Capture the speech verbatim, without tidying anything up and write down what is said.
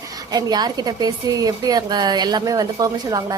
And யார்கிட்ட பேசி எப்படி அங்கே எல்லாமே வந்து பெர்மிஷன் வாங்கினாரு.